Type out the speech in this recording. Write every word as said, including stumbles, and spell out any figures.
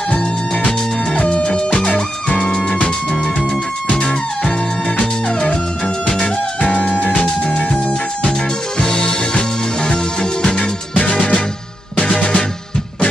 (no speech)